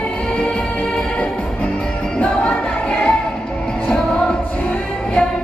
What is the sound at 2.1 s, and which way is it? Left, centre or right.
Music, left.